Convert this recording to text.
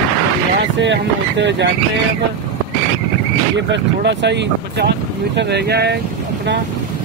यहाँ से हम होते हुए जाते हैं। अब ये बस थोड़ा सा ही 50 मीटर रह गया है अपना।